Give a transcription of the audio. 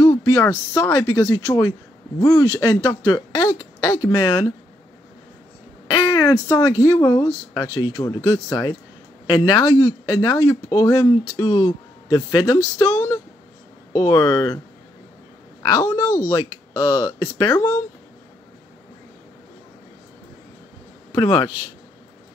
Be our side because you joined Rouge and Dr. Eggman and Sonic Heroes. Actually, you joined the good side, and now you pull him to the Venom Stone, or I don't know, like Spare Room? Pretty much.